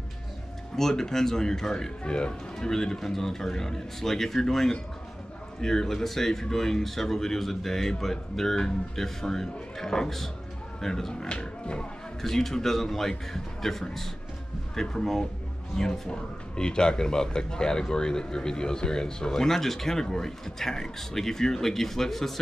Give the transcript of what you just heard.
Well, it depends on your target. Yeah. It really depends on the target audience. So like if you're doing, let's say if you're doing several videos a day, but they're different tags, then it doesn't matter. Yeah. Because YouTube doesn't like difference. They promote uniform. Are you talking about the category that your videos are in? So like, well, not just category, the tags. Like if you're like, if let's